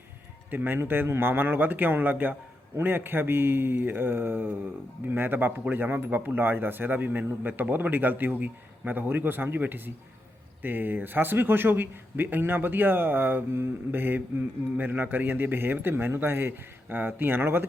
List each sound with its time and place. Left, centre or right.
0.5 s speech: right